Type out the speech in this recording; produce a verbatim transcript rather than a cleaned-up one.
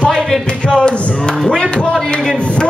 Invited because we're partying in free.